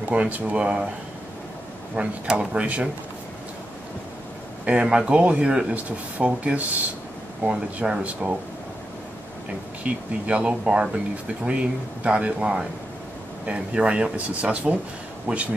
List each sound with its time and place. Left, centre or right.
0.0 s speech: right
2.0 s speech: centre
4.6 s speech: centre
9.8 s speech: centre